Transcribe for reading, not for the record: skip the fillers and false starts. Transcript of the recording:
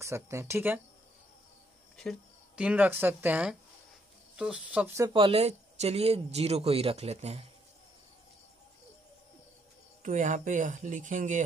सकते हैं, ठीक है, फिर 3 रख सकते हैं। तो सबसे पहले चलिए 0 को ही रख लेते हैं। तो यहाँ पे लिखेंगे।